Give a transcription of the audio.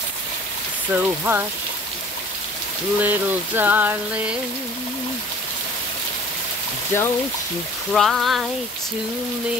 So hush, little darling, don't you cry to me.